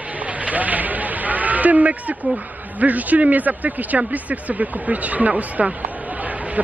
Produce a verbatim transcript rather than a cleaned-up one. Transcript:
W tym Meksyku wyrzucili mnie z apteki, chciałam blistek sobie kupić na usta.